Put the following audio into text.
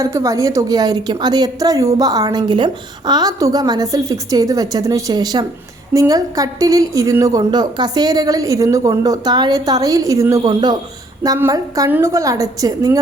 വലിയ തുകയായിരിക്കും. അത് എത്ര രൂപ ആണെങ്കിലും ആ തുക മനസ്സിൽ ഫിക്സ് ചെയ്ത് വെച്ചതിനു ശേഷം നിങ്ങൾ കട്ടിലിൽ ഇരുന്നു കൊണ്ടോ കസേരകളിൽ ഇരുന്നു കൊണ്ടോ താഴെ തറയിൽ ഇരുന്നു കൊണ്ടോ നമ്മൾ കണ്ണുകൾ അടച്ച്. നിങ്ങൾ.